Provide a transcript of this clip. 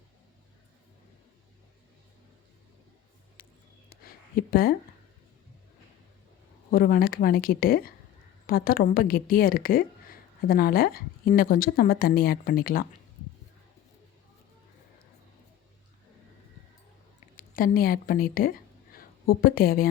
இப்போ ஒரு வணக்கு வணக்கிட்டு பார்த்தா ரொம்ப கெட்டியாக இருக்குது. அதனால் இன்னும் கொஞ்சம் நம்ம தண்ணி ஆட் பண்ணிக்கலாம். தண்ணி ஆட் பண்ணிவிட்டு உப்பு தேவையான.